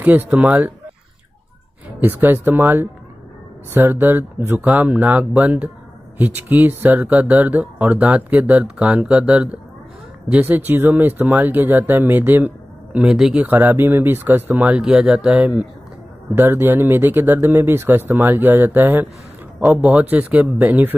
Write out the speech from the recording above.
इसका इस्तेमाल सर दर्द, ज़ुकाम, नाक बंद, हिचकी, सर का दर्द और दांत के दर्द, कान का दर्द जैसे चीज़ों में इस्तेमाल किया जाता है। मैदे की ख़राबी में भी इसका इस्तेमाल किया जाता है। दर्द यानी मैदे के दर्द में भी इसका इस्तेमाल किया जाता है और बहुत से इसके बेनिफिट।